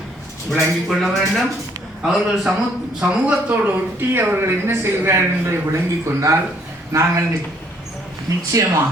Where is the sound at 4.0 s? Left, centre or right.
Right.